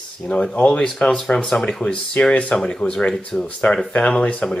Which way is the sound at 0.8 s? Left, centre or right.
Left.